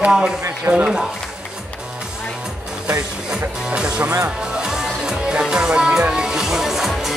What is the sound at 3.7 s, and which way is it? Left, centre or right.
Music, centre.